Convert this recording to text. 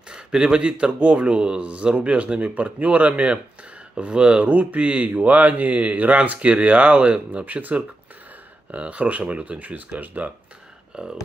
Переводить торговлю с зарубежными партнерами в рупии, юани, иранские риалы. Вообще цирк. Хорошая валюта, ничего не скажешь, да.